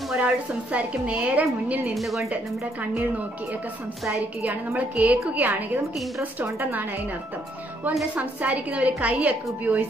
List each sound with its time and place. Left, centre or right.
0.2 s a woman's voice: right
2.0 s a woman's voice: centre
4.4 s a woman's voice: right
8.1 s a woman's voice: right